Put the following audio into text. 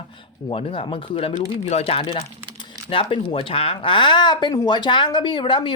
หัวนึงอ่ะมันคืออะไรไม่รู้พี่มีรอยจานด้วยนะ นะเป็นหัวช้างเป็นหัวช้างครับพี่แล้วมี